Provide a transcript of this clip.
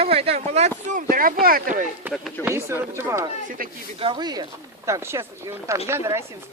Давай, давай, молодцом, дорабатывай. Так, ну что, 3:42. Все такие беговые. Так, сейчас там Яна Росинская.